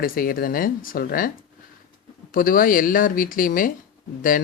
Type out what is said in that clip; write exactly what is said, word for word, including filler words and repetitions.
செய்கிறதுன்னு சொல்கிறேன். பொதுவாக எல்லார் வீட்லேயுமே தினம்.